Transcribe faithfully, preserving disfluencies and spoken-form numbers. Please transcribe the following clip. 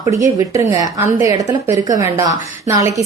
அப்படியே விட்டுருங்க. அந்த இடத்துல பெருக்க வேண்டாம். நாளைக்கு.